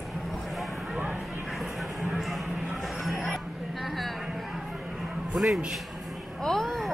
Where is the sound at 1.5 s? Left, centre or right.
Centre.